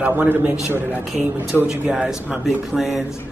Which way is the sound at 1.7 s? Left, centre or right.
Centre.